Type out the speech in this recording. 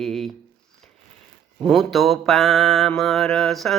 હું તો પામર.